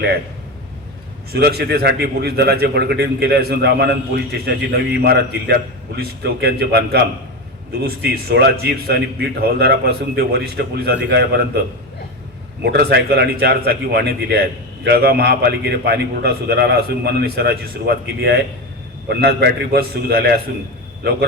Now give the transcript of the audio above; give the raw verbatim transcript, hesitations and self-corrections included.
आहेत. सुरक्षिततेसाठी पोलीस दलाचे बळकटीकरण केले असून रामानंद पोलीस स्टेशनची नवी इमारत, जिल्ह्यात पोलीस चौक्यांचे बांधकाम, दुरुस्ती, सोळा जीप्स आणि बीट हवालदारापासून ते वरिष्ठ पोलीस अधिकाऱ्यापर्यंत मोटरसायकल आणि चार चाकी वाहने दिली आहेत. जळगाव महापालिकेने पाणीपुरवठा सुधारला असून मननिसराची सुरुवात केली आहे. पन्नास बॅटरी बस सुरू झाल्या असून लवकर.